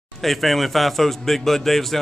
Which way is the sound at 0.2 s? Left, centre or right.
Centre.